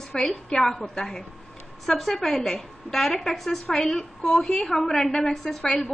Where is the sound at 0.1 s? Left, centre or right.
Centre.